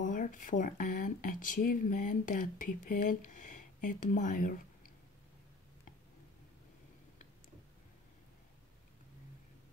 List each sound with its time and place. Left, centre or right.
0.0 s speech: left